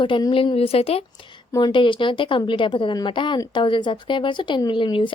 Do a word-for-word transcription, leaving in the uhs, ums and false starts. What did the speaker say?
Ten million views అయితే monetisation అయితే complete అయిపోతుంది అనమాట. Thousand subscribers, ten million views.